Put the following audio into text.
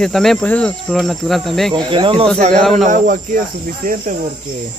También, pues eso es flor natural también. Con que no nos agarre el agua aquí es suficiente porque...